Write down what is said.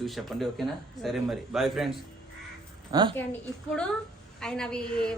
చూసి చెప్పండి, ఓకేనా? సరే మరి, bye friends. Okay అండి, ఇప్పుడు ఆయన అవి.